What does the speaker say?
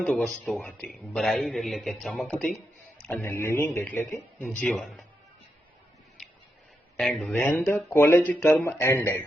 વસ્તુ હતી. બ્રાઇટ એટલે કે ચમકતી અને લિવિંગ એટલે કે જીવંત. And when the college term ended.